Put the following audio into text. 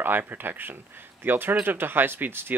Eye protection. The alternative to high-speed steel.